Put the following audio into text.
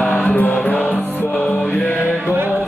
Proroctwo Jego.